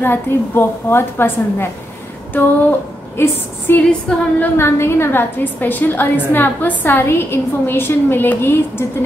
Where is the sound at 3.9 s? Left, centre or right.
Centre.